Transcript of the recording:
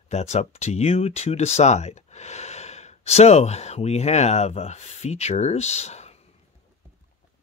That's up to you to decide. So we have features.